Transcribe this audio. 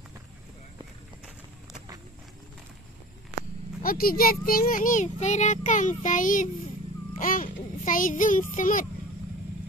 Okey guys, tengok ni. Saya rakam, saya zoom semut.